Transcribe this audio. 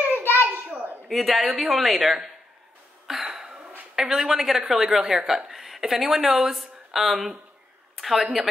Daddy home? Your daddy will be home later. I really want to get a curly girl haircut. If anyone knows how I can get my